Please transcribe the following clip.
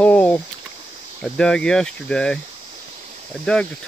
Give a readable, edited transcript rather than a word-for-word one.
Hole I dug yesterday. I dug the